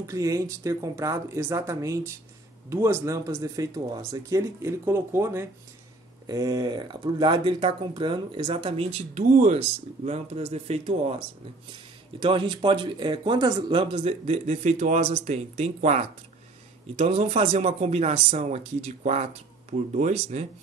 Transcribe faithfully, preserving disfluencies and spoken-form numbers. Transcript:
O cliente ter comprado exatamente duas lâmpadas defeituosas. Aqui ele, ele colocou, né, é, a probabilidade dele estar comprando exatamente duas lâmpadas defeituosas, né? Então a gente pode. É, quantas lâmpadas de, de, defeituosas tem? Tem quatro. Então nós vamos fazer uma combinação aqui de quatro por dois, né?